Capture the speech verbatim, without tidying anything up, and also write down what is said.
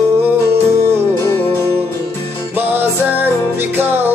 Bazen bir kal.